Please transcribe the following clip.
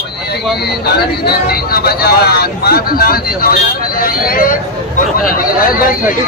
350।